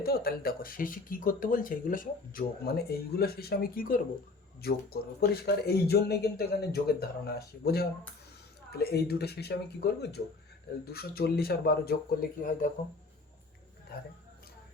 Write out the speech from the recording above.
তো তাহলে দেখো শেষে কি করতে বলছে, এইগুলো সব যোগ, মানে এইগুলো শেষে আমি কি করব? যোগ করবো, পরিষ্কার। এই জন্যে কিন্তু এখানে যোগের ধারণা আসছে, বোঝা গেল? তাহলে এই দুটো শেষে আমি কি করব? যোগ। তাহলে 240 আর 12 যোগ করলে কি হয় দেখো ধারে।